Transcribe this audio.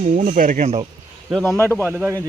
3 പേരൊക്കെ ഉണ്ടാവും. ഇത് നന്നായിട്ട് വലുതാകുകയും ചെയ്യും.